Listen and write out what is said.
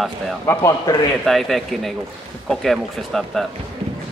Ja tietää itsekin niinku kokemuksesta, että.